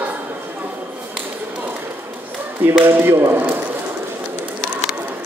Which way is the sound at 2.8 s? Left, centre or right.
Right.